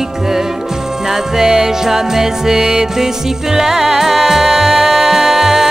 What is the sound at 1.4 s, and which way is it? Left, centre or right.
Music, centre.